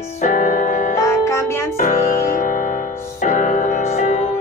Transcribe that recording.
Sol, la, cambian si, sol, sol.